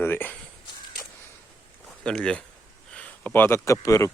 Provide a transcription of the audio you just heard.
കണ്ടില്ലേ? അപ്പോൾ അതൊക്കെ.